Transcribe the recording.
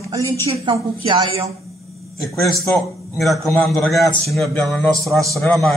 All'incirca un cucchiaio. E questo, mi raccomando ragazzi, noi abbiamo il nostro asso nella